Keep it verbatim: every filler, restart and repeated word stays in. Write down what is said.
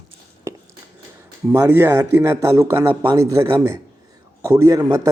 માળિયા હાટીના તાલુકાના પાણીધ્રા ગામે ખોડિયાર માતા.